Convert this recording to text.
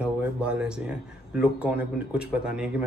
हुआ है, बाल ऐसे हैं, लुक का उन्हें कुछ पता नहीं है कि मैं।